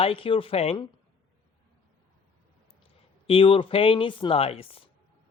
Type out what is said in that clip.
Like your pen. Your pen is nice.